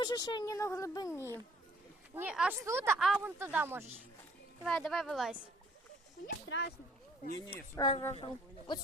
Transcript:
Дуже ще не на глибині. Не аж тут, а вон туди можеш. Давай, давай, вилазь. Мені страшно. Ні, ні. Вот.